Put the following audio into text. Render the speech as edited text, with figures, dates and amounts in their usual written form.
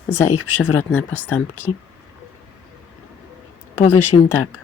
za ich przewrotne postępki? Powiesz im tak.